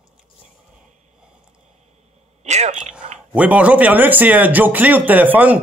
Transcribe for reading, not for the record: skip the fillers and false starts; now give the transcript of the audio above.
Yes. Oui, bonjour Pierre-Luc, c'est Joe Clay au téléphone.